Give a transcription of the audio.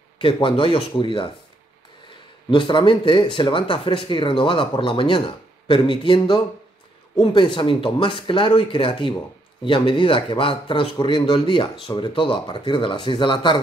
que cuando hay oscuridad. Nuestra mente se levanta fresca y renovada por la mañana, permitiendo un pensamiento más claro y creativo. Y a medida que va transcurriendo el día, sobre todo a partir de las 6 de la tarde,